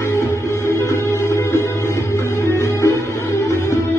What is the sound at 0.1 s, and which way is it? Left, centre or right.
Music, left.